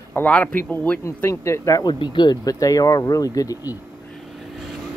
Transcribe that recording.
A lot of people wouldn't think that that would be good, but they are really good to eat.